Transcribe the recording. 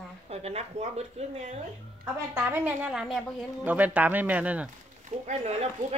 ข่อยก็นักหัวเบิดคืนแม่เอ้ย เอาแว่นตาให้แม่นั่นล่ะ แม่บ่เห็น เอาแว่นตาให้แม่นั่นน่ะ ปลุกไอ้หน่อยแล้วปลุกไอ